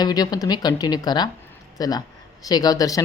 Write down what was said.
Video पण तुम्ही continue करा. चला, शेगाव दर्शन.